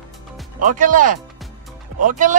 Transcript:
Okay അല്ലേ? Okay അല്ലേ?